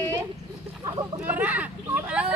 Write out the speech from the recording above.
Ora.